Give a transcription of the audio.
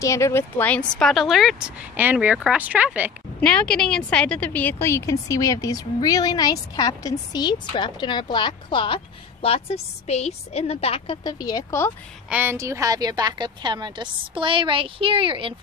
Standard with blind spot alert and rear cross traffic. Now getting inside of the vehicle, you can see we have these really nice captain seats wrapped in our black cloth. Lots of space in the back of the vehicle, and you have your backup camera display right here, your